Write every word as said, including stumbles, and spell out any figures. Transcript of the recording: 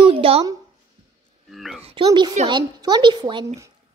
You dumb? No. Do you wanna be friend? Do you wanna be friends?